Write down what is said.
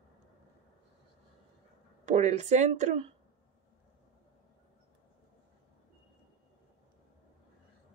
Por el centro.